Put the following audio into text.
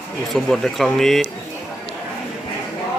อุปสมบทในครั้งนี้